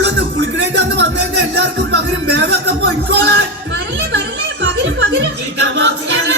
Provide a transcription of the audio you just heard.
കുളിക്കണേന്റെ അന്ന് വന്നേന്റെ എല്ലാവർക്കും പകരം വേഗമൊക്കെ പൊയ്ക്കോളാൻ. വരല്ലേ വരല്ലേ, പകരും പകരും.